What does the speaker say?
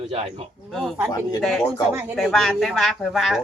ยายเนาะ โอ้ ฝันเป็น ฝันเห็น ตื่นขึ้นมาเห็น แต่ว่าข่อยว่า